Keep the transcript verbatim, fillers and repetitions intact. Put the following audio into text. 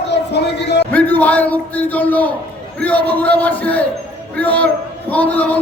শ্রমিক মিঠু ভাইয়ের মুক্তির জন্য প্রিয় বগুড়াবাসী, প্রিয় সমবেত।